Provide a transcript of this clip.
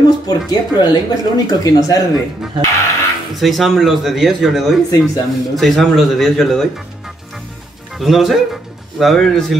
Por qué, pero la lengua es lo único que nos arde. 6 AMLOs de 10 yo le doy. 6 AMLOs. 6 AMLOs de 10 yo le doy. Pues no lo sé. A ver si